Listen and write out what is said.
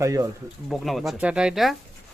সাইওয়াল বকনা বাচ্চা। বাচ্চাটা এটা।